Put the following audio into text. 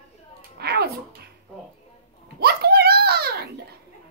What's going on?